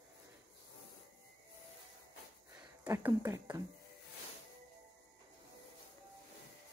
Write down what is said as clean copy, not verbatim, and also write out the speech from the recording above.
깔끔깔끔.